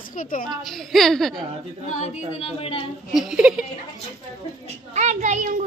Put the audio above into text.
इसको तो। हाथ इतना बड़ा है।